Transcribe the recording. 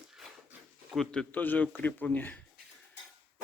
Кути теж укріплені.